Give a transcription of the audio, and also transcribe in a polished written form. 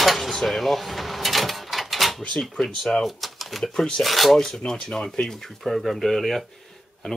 Taps the sale off, receipt prints out with the preset price of 99p, which we programmed earlier, and